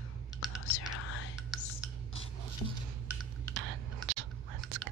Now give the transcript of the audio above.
Close your eyes and let's go.